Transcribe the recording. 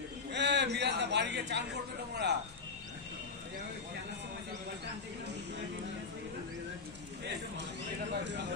মিরাজদা বাড়ি গিয়ে চান করবে তোমরা।